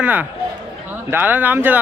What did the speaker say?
ना दादा, आमच्या.